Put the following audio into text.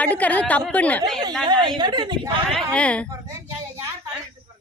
தடுக்கிறது தப்புன்னு. எல்லா நாயும். ஆ.